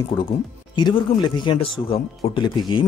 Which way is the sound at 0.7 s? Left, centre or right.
Centre.